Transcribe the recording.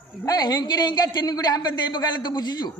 ଏ ହିଙ୍କିରି ହିଙ୍କା ତିନି ଗୁଡ଼ି ହାମ୍ପେ ଦେଇ ପକାଇଲେ ତୁ ବୁଝିଛୁ।